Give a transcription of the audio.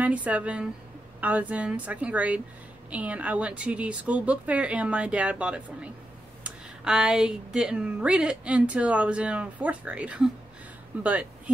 1997, I was in second grade, and I went to the school book fair, and my dad bought it for me. I didn't read it until I was in fourth grade, but